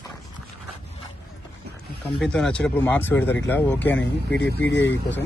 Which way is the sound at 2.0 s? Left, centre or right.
Centre.